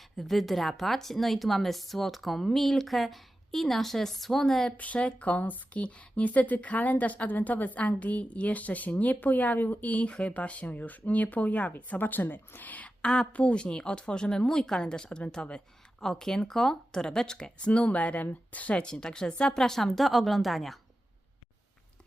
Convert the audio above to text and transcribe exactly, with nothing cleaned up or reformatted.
Wydrapać. No i tu mamy słodką Milkę i nasze słone przekąski. Niestety kalendarz adwentowy z Anglii jeszcze się nie pojawił i chyba się już nie pojawi. Zobaczymy. A później otworzymy mój kalendarz adwentowy. Okienko, torebeczkę z numerem trzecim. Także zapraszam do oglądania.